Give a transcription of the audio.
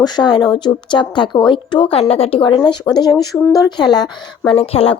সমস্যা হয় না, ও চুপচাপ থাকে, ও একটুও কান্নাকাটি করে না, ওদের সঙ্গে সুন্দর খেলা মানে খেলা।